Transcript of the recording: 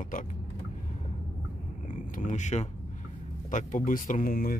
Так. Тому що так по-бистрому ми.